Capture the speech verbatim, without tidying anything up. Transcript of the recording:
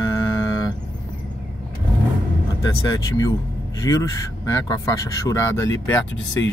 Até sete mil giros, né? Com a faixa churada ali perto de seis.